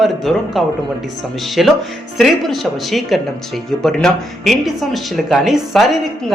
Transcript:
వారు దూరం కావటం వంటి సమస్యలు, స్త్రీ పురుష వశీకరణం చేయబడిన ఇంటి సమస్యలు కానీ శారీరకంగా.